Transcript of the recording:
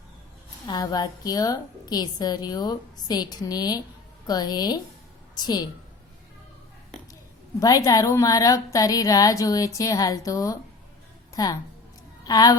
આ વાક્ય કેસરીયો શેઠને કહે છે. ભાઈ, તારો મારક તારી રાહ જોવે છે, હાલતો થા. આ.